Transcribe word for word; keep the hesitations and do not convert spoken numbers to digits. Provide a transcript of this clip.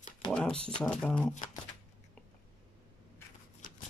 What else is that about?